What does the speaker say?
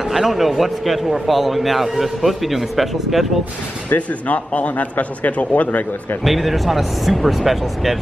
I don't know what schedule we're following now, because they're supposed to be doing a special schedule. This is not following that special schedule or the regular schedule. Maybe they're just on a super special schedule.